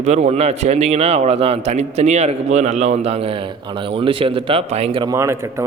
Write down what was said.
பேரும் ஒன்றா சேர்ந்தீங்கன்னா அவ்வளோதான். தனித்தனியாக இருக்கும்போது நல்லா வந்தாங்க, ஆனால் ஒன்று சேர்ந்துட்டா பயங்கரமான கெட்டவன்.